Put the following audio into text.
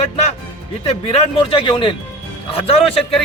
संघटना इथे बिराट मोर्चा घेऊन येईल. हजारो शेतकरी.